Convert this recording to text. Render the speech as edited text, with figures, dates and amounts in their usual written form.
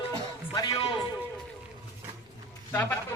మరియు.